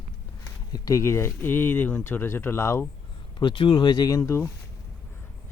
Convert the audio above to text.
একটু এগিয়ে যায়। এই দেখুন ছোটো ছোটো লাউ প্রচুর হয়েছে কিন্তু।